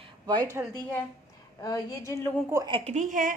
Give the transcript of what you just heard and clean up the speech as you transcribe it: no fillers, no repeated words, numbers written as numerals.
White हल्दी है। ये जिन लोगों को एक्नी है।